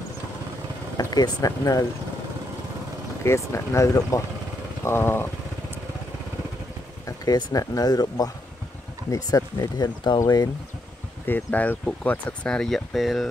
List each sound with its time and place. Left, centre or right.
0.9 s speech: left
3.3 s speech: left
4.8 s speech: left
7.3 s speech: left
11.2 s speech: left
12.4 s speech: centre